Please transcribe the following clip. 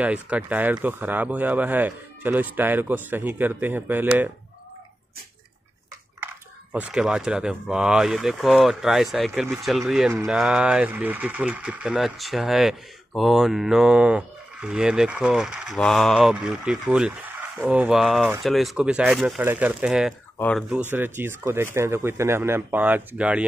इसका टायर तो ख़राब होया हुआ है, चलो इस टायर को सही करते हैं पहले, उसके बाद चलाते हैं। वाह ये देखो ट्राई साइकिल भी चल रही है, नाइस ब्यूटीफुल, कितना अच्छा है। ओह नो, ये देखो, वाह ब्यूटीफुल, ओ वाह। चलो इसको भी साइड में खड़े करते हैं और दूसरे चीज़ को देखते हैं। देखो इतने हमने 5 गाड़ियाँ।